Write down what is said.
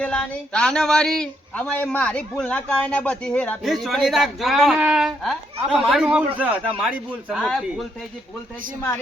પેલાની. તાને વારી. આમાં એ મારી ભૂલના કારણે બધી હેરાફેરી એ સોની થઈ. રાખજો. હા? તમારી ભૂલ છે, તમારી ભૂલ છે મોટી. હા, ભૂલ થઈ ગઈ, ભૂલ થઈ ગઈ મારી.